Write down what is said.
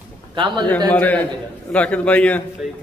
ये हमारे राशिद भाई हैं।